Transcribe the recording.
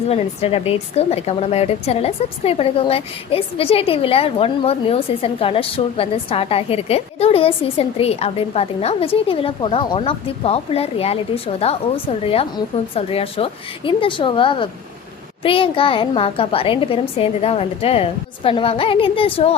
Instant அப்டேட்ஸ்க்கு மறக்காம நம்ம YouTube சேனலை சப்ஸ்கிரைப் பண்ணிக்கோங்க. எஸ், விஜய் டிவியில் one more new சீசனுக்கான shoot வந்து ஸ்டார்ட் ஆகியிருக்கு. இதோடைய சீசன் 3 அப்படின்னு பார்த்தீங்கன்னா, விஜய் டிவியில் போன one of the popular reality show தான் ஓ சொல்றியா முகம் சொல்றியா ஷோ. இந்த ஷோவை பிரியங்கா அண்ட் மாகாபா ரெண்டு பேரும் சேர்ந்து தான் வந்துட்டு ஹோஸ்ட் பண்ணுவாங்க. அண்ட் இந்த ஷோ